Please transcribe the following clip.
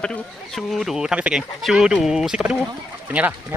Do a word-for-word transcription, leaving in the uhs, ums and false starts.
ดูชูดูทำเอฟเฟกต์เองชูดูชิกาปะดูเป็นไงล่ะเป็นไง